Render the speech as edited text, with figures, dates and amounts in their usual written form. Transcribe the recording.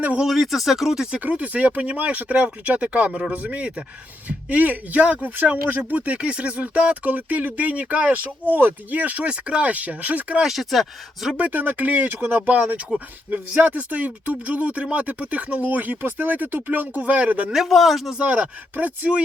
В голові це все крутиться, крутиться, я розумію, що треба включати камеру, розумієте? І як взагалі може бути якийсь результат, коли ти людині кажеш, що от, є щось краще. Щось краще — це зробити наклеєчку на баночку, взяти з тої ту бджолу, тримати по технології, постелити ту пленку Вереда. Неважно зараз, працює.